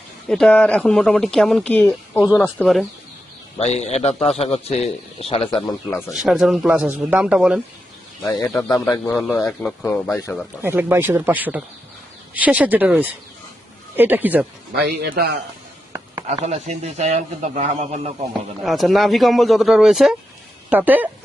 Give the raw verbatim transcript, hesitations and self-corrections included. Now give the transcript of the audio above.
এটার এখন মোটামুটি কেমন কি ওজন আসতে পারে? ভাই, এটা তো আশা করছি সাড়ে চার মন প্লাস আছে। সাড়ে চার প্লাস আসবে। দামটা বলেন। ভাই, এটার দাম রাখবো হলো এক লক্ষ বাইশ হাজার পাঁচশো। এক লাখ বাইশ হাজার পাঁচশো টাকা। শেষের যেটা রয়েছে, এটা কি জাত? ভাই, এটা আসলে সিন্ধি চাইল, কিন্তু ব্রাহ্মা বললেও কম হবে না। আচ্ছা, নাভি কম্বল যতটা রয়েছে তাতে।